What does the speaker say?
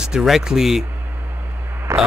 Directly.